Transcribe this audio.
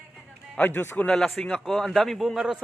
Ay, Diyos ko, nalasing ako. Ang daming bunga ro.